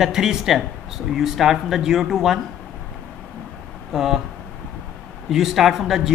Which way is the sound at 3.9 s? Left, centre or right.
Centre.